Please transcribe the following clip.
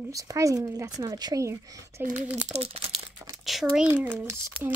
Surprisingly, that's not a trainer, because I usually pull trainers in.